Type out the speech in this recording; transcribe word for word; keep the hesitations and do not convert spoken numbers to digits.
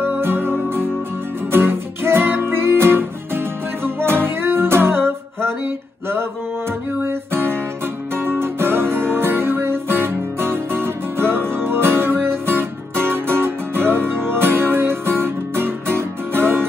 And if you can't be with the one you love, honey, love the one you're with. Love the one you're with. Love the one you're with. Love the one you're with. Love.